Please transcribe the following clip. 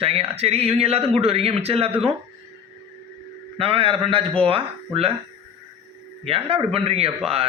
சரி, இவங்க எல்லாத்துக்கும் கூட்டு வரீங்க, மிச்சம் எல்லாத்துக்கும் நான் வேணா யாரை ஃப்ரெண்டாச்சும் போவா உள்ள? ஏன்டா இப்படி பண்ணுறீங்கப்பா?